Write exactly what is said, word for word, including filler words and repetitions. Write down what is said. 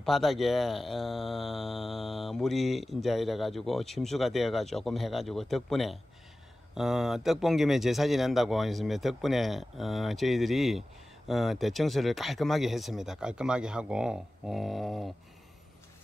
바닥에 어, 물이 이제 이래 가지고 침수가 되어 가지고 조금 해가지고 덕분에 어, 떡 본 김에 제사 지낸다고 했으면 덕분에 어, 저희들이 어, 대청소를 깔끔하게 했습니다. 깔끔하게 하고 어,